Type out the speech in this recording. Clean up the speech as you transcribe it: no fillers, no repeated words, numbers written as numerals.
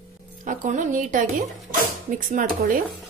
ಹಾಕೊಂಡು ನೀಟಾಗಿ ಮಿಕ್ಸ್ ಮಾಡ್ಕೊಳ್ಳಿ.